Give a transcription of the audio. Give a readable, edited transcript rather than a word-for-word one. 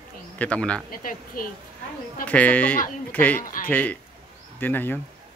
Kita mo na? Letter K. Tapos K, sa tunga yung K, butang ang I. K, di na yun.